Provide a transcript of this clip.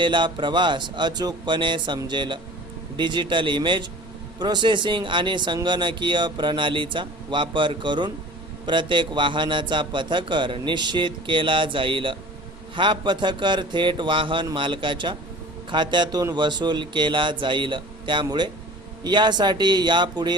प्रवास अचूकपणे समजेल. Digital image processing आणि संगणकीय प्रणालीचा वापर करून प्रत्येक वाहनाचा पथकर निश्चित केला जाईल. हा पथकर थेट वाहन मालकाच्या खात्यातून वसूल केला जाईल. त्यामुळे यासाठी यापुढील.